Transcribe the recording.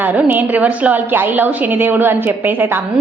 నేను రివర్స్లో వాళ్ళకి I love శనిదేవుడు అని చెప్పేసి అయితే.